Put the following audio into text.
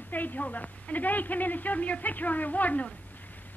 Stage holdup. And today he came in and showed me your picture on your reward notice.